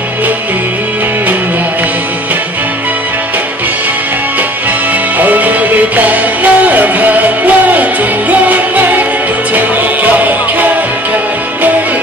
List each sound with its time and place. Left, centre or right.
5.2 s music: right